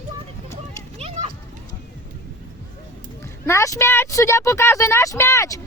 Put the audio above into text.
Наш м'яч, суддя показує, наш м'яч!